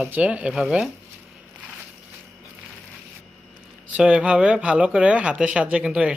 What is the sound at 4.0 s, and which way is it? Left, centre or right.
Speech, centre.